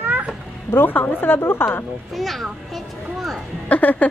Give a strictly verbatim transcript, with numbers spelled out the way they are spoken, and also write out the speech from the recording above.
Bruja, ¿dónde está la bruja? No, it's gone.